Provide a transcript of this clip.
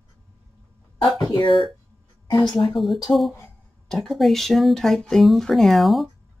up here as like a little decoration type thing for now.